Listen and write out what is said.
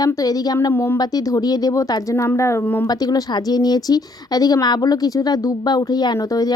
তো এদিকে আমরা মোমবাতি ধরিয়ে দেবো, তার জন্য আমরা মোমবাতিগুলো সাজিয়ে নিয়েছি। এদিকে মা বললো কিছুটা দুব্বা উঠিয়ে আনো, তো।